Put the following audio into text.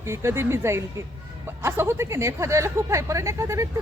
की कधी मी जाईल की, असं होतं की नाही, एखाद्या वेळेला खूप हायपर आणि एखादा व्यक्ती.